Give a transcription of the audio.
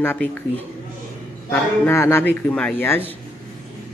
N ap ekri maryaj.